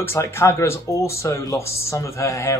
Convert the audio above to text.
Looks like Kagura's also lost some of her hair.